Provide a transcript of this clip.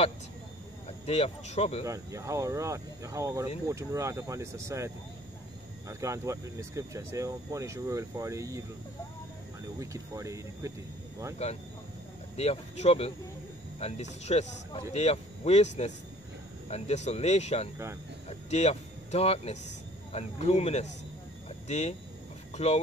A day of trouble. Yahweh wrath. Yahweh gonna pour him wrath upon the society. According to what written in the scripture, say, I will punish the world for the evil and the wicked for the iniquity. One. A day of trouble and distress, a day of wasteness and desolation, a day of darkness and gloominess, a day of cloud.